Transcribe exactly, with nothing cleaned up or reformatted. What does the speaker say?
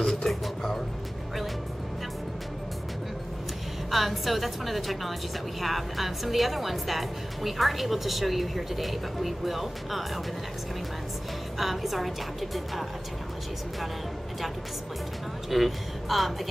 Does it take more power? Really? No. Mm. Um, so that's one of the technologies that we have. Um, some of the other ones that we aren't able to show you here today, but we will uh, over the next coming months, um, is our adaptive uh, technologies. We've got an adaptive display technology. Mm-hmm. Um, again,